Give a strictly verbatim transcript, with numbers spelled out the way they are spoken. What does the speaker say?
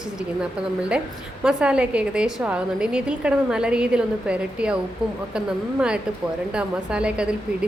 വെച്ചിരിക്കുന്നത്. അപ്പോൾ നമ്മളുടെ മസാലയൊക്കെ ഏകദേശം ആകുന്നുണ്ട്. ഇനി ഇതിൽ കിടന്ന് നല്ല രീതിയിലൊന്ന് പുരട്ടി ആ ഉപ്പും ഒക്കെ നന്നായിട്ട് പുരണ്ട് ആ മസാലയൊക്കെ അതിൽ പിടി.